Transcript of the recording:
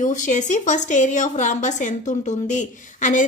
Use చేసి first area of rhombus ఎంత ఉంటుంది అనేది.